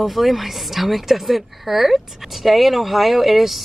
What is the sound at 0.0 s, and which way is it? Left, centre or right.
A woman's voice, centre.